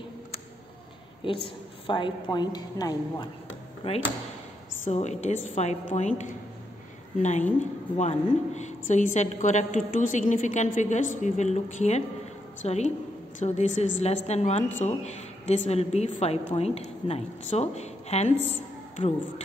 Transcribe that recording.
It's 5.91, right? So it is 5.91. So he said correct to two significant figures. We will look here, sorry. So this is less than 1, so this will be 5.9. So hence proved.